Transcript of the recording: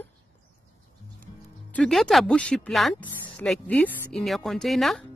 To get a bushy plant like this in your container,